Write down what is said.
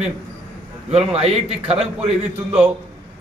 ఇవాళ మన ఐఐటి ఖరగ్పూర్ ఏదైతుందో.